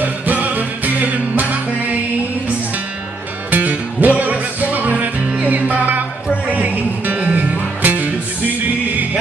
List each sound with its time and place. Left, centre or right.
0.0 s music: right
3.5 s music: right